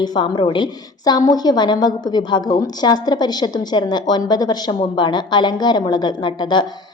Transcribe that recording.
Farm റോഡിൽ സാമൂഹ്യ വനം വകുപ്പ് വിഭാഗവും ശാസ്ത്ര പരിഷത്തും ചേർന്ന് 9 വർഷം മുമ്പാണ് അലങ്കാരമുളകൾ നട്ടത്.